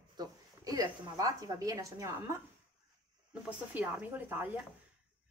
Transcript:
E io ho detto, ma va, ti va bene, cioè mia mamma, non posso fidarmi con le taglie.